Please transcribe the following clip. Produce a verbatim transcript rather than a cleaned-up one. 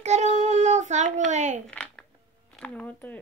Quiero unos árboles. No te.